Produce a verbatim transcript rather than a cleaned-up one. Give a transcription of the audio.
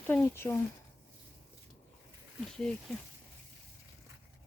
То нічого. Ось які.